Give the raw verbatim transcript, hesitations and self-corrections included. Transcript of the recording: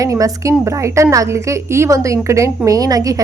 ನಿಮ್ಮ skin brighten ಆಗಲಿಕ್ಕೆ ಈ ಒಂದು ಇಂಗ್ರೀಡಿಯೆಂಟ್ ಮೇನ್ ಆಗಿ.